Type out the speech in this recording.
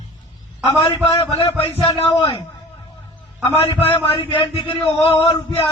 અમારી પાસે ભલે પૈસા ના હોય, અમારી પાસે મારી બેન દીકરીઓ 100 100 રૂપિયા.